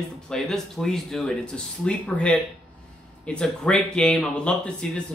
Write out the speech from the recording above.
To play this, please do it. It's a sleeper hit. It's a great game. I would love to see this.